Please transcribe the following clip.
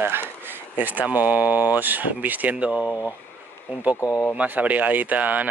Estamos vistiendo un poco más abrigadita a.